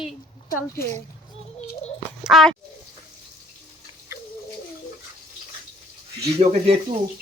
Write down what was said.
চলছে। আয়। দিদি ওকে দে একটু।